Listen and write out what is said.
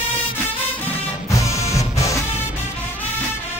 (no speech)